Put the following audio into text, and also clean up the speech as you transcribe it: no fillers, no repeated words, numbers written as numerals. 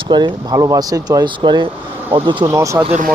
করে, ভালোবাসে, চয়েস করে, অথচ নওশাদের।